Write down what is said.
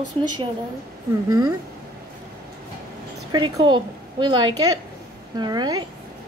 From the show does. Mm-hmm. It's pretty cool. We like it. All right.